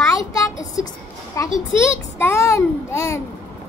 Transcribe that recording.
5 pack, 6, packet 6, 10, 10.